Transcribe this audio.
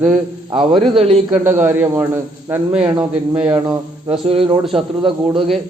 അവർ തെളിയിക്കേണ്ട കാര്യമാണ്. നന്മയാണോ തിന്മയാണോ, റസൂലിനോട് ശത്രുത.